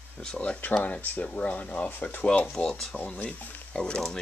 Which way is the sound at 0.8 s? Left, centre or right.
Left.